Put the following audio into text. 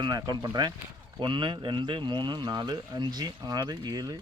நான் கவுண்ட் பண்ணுறேன். 1 2 3 4 5 6 7.